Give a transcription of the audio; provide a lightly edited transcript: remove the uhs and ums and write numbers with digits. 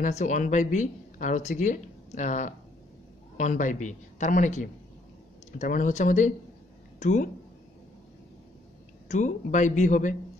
আছে 1 by B আর হচ্ছে গিয়ে 1 বাই বি, তার মানে কি? তার মানে হচ্ছে আমাদের 2 2 বাই বি হবে।